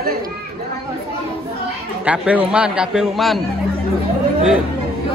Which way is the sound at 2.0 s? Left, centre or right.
Centre.